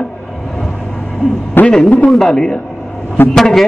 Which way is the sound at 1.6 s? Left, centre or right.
Left.